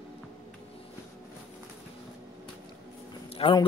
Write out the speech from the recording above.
I don't